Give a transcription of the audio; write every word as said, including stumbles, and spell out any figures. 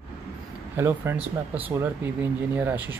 Hello friends, मैं आपका solar PV engineer आशीष।